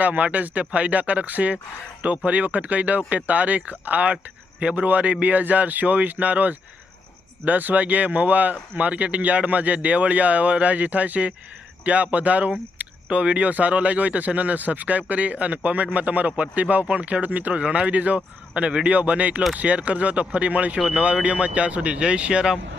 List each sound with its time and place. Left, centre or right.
0.0 s speech: right